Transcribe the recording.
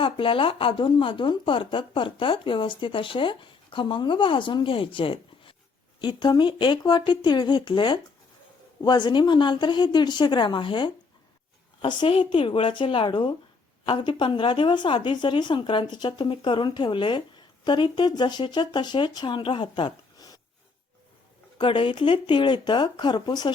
आपल्याला अधूनमधून परतत परतत व्यवस्थित असे खमंग भाजून घ्यायचे आहेत. इथं मी एक वाटी तीळ घेतलेत. वजनी म्हणाल तर हे 150 ग्रॅम आहे. असे हे तिळगुळाचे लाडू अगदी 15 दिवस आधी जरी संक्रांतीच्या तुम्ही करून ठेवले तरी ते जसेच्या तसे छान राहतात. कढईतले तीळ इथं खरपूस.